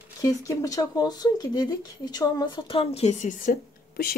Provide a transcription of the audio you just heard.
Keskin bıçak olsun ki dedik, hiç olmazsa tam kesilsin. Bu